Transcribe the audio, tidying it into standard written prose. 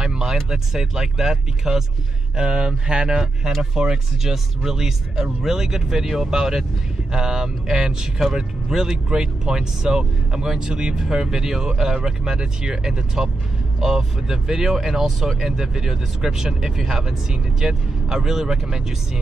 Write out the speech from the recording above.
My mind, let's say it like that, because Hannah Forex just released a really good video about it, and she covered really great points. So I'm going to leave her video recommended here in the top of the video and also in the video description if you haven't seen it yet. I really recommend you seeing.